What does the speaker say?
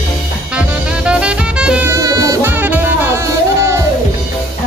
(no speech)